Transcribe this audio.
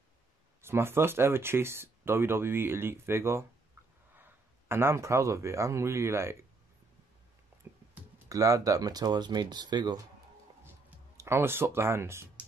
It's my first ever Chase WWE Elite figure, and I'm proud of it. I'm really like glad that Mattel has made this figure. I'm gonna swap the hands.